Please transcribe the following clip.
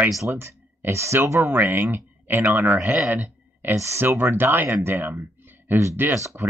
Bracelet, a silver ring, and on her head a silver diadem, whose disc would